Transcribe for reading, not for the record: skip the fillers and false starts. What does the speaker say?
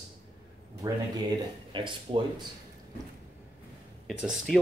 Renegade Xploit. It's a steel